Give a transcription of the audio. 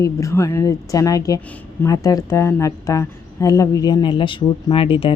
ಇಬ್ಬರು ಚೆನ್ನಾಗಿ ಮಾತಾಡ್ತಾ ನಗ್ತಾ ಎಲ್ಲ ವಿಡಿಯೋನೆಲ್ಲ ಶೂಟ್ ಮಾಡಿದ್ದಾರೆ.